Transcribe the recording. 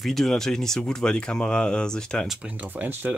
Video natürlich nicht so gut, weil die Kamera sich da entsprechend drauf einstellt.